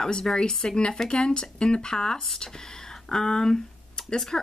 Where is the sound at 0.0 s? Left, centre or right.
Centre.